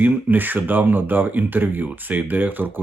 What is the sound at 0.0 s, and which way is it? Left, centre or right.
Speech, right.